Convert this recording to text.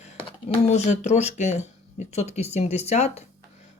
Ну, може, трошки відсотків 70.